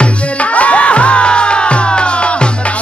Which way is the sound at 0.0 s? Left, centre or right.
Left.